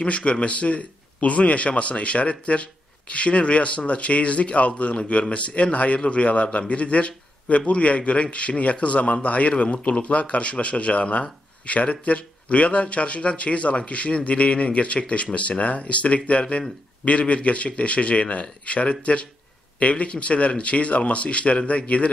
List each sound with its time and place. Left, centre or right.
0.0 s speech: left